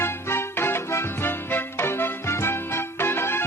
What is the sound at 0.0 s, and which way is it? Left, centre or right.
Music, left.